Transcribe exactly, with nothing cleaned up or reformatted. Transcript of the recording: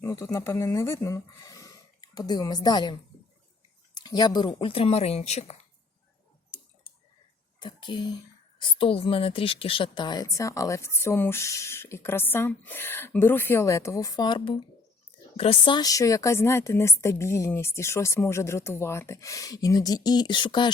Ну, тут, напевне, не видно. Ну, подивимось. Далі я беру ультрамаринчик. Такий стол в мене трішки шатається, але в цьому ж і краса. Беру фіолетову фарбу. Краса, що якась, знаєте, нестабільність і щось може дратувати. Іноді і шукаєш.